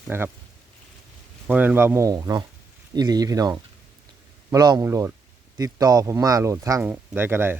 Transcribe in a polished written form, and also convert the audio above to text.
นะครับ บ่แม่นว่าโม้เนาะ อีหลีพี่น้อง มาลองเบิ่งโลด ติดต่อผมมาโลดทางใดก็ได้